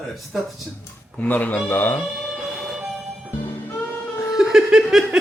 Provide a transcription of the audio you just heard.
스타트 친. 봄날은 간다.